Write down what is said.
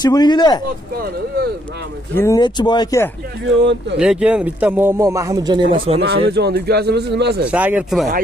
Buni yili? Yili nechi, boy aka? 2014. Lekin bitta muammo, Mahmudjon emasman. Mahmudjonni ukasimiz nimasi? Shogirdiman.